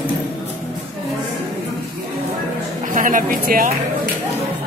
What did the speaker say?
Ana picha.